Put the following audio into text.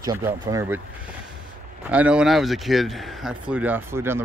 Jumped out in front of her, but I know when I was a kid, I flew down the